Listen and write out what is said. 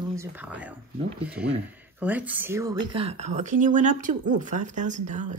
Loser pile. Nope, it's a winner. Let's see what we got. Oh, can you win up to? Ooh, $5,000.